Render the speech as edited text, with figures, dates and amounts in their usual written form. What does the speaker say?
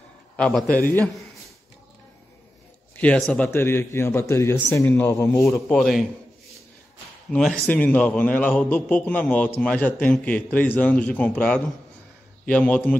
A bateria, que essa bateria aqui é uma bateria semi-nova Moura, porém não é semi-nova, né? Ela rodou pouco na moto, mas já tem o quê? 3 anos de comprado. E a moto